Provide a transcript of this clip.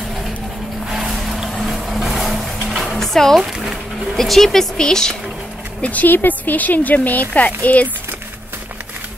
So, the cheapest fish in Jamaica is